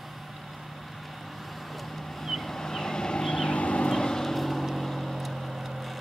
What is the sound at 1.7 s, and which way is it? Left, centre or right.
Vehicle, centre.